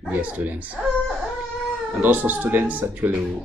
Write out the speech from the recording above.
Dear students. And also students, actually,